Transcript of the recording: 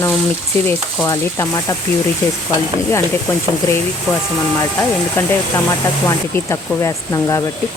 Mixie వేసుకోవాలి, టమాటా puree చేసుకోవాలి, అంటే కొంచెం గ్రేవీ కోసం అనమాట. ఎందుకంటే టమాటా క్వాంటిటీ తక్కువ వేస్తున్నాం కాబట్టి.